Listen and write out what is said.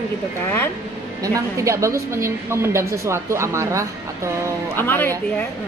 Gitu kan. Memang tidak bagus memendam sesuatu, amarah atau apa ya. Amarah itu ya.